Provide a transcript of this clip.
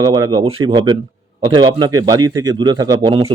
লাগাবার আগে অবশ্যই ভাববেন। অতএব আপনাকে বাজি থেকে দূরে থাকার পরামর্শ।